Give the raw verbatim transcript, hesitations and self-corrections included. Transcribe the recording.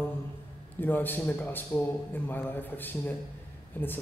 Um, you know, I've seen the gospel in my life. I've seen it in its